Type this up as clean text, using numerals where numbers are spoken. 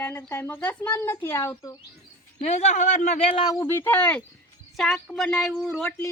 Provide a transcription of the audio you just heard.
આને કાંઈ મગજમાં જ નથી આવતું. મેં તો સવારમાં વહેલા ઊભી થઈ, શાક બનાવ્યું, રોટલી.